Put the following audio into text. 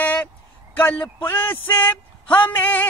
कल पुल से हमें।